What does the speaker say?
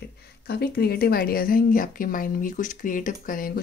काफ़ी creative ideas आएंगे आपके माइंड में, कुछ क्रिएटिव करें, कुछ।